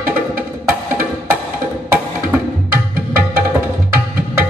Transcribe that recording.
(no speech)